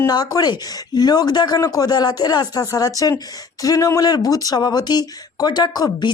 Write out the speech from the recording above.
না করে লোক দেখানো কোদালাতে রাস্তা সারাচ্ছেন তৃণমূলের বুথ সভাপতি, কটাক্ষ।